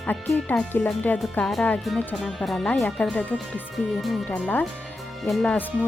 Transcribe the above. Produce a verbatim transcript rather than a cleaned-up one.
ಅಕ್ಕಿ ಹಿಟ್ಟು ಹಾಕಿಲ್ಲ ಅಂದರೆ ಅದು ಖಾರ ಆಗಿನೇ ಚೆನ್ನಾಗಿ ಬರಲ್ಲ, ಯಾಕಂದರೆ ಅದು ಕ್ರಿಸ್ಪಿ ಏನೂ ಇರಲ್ಲ, ಎಲ್ಲ ಸ್ಮೂತ್.